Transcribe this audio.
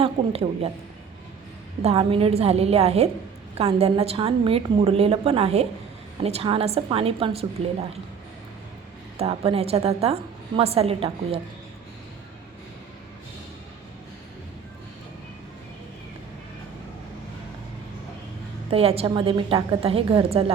झाकून ठेवूयात. 10 मिनिट झालेले आहेत. कांद्यांना छान मीठ मुरलेलं पण आहे आणि छान असं पाणी पण सुटलेलं आहे. तर आपण याच्यात आता मसाले टाकूयात. तर याच्यामध्ये मी टाकत आहे घरचा.